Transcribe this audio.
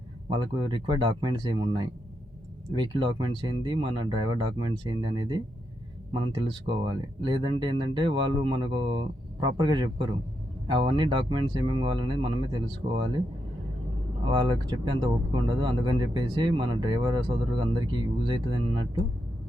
వాళ్ళకు required documents ఏమున్నాయి, vehicle documents ఏంది, మన డ్రైవర్ డాక్యుమెంట్స్ ఏంది అనేది మనం తెలుసుకోవాలి. లేదంటే ఏంటంటే వాళ్ళు మనకు ప్రాపర్గా చెప్పరు. అవన్నీ డాక్యుమెంట్స్ ఏమేమి కావాలనేది మనమే తెలుసుకోవాలి. వాళ్ళకి చెప్పేంత ఓపిక ఉండదు. అందుకని చెప్పేసి మన డ్రైవర్ సోదరులకు అందరికీ యూజ్ అవుతుంది అన్నట్టు.